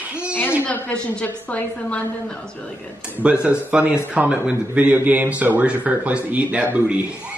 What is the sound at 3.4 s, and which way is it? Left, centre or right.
Speech, centre.